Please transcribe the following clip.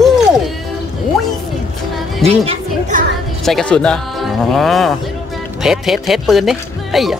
ยิง ใส่กระสุนเหรออ๋อ test test test ปืนดิไอ้ยะ